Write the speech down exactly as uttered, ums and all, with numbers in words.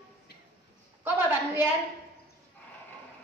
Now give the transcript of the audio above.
Cô mời bạn Huyền.